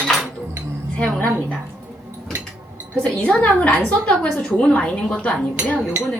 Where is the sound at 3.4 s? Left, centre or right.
Centre.